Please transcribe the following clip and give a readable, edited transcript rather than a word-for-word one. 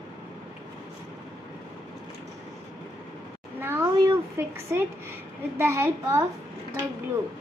Now you fix it with the help of the glue.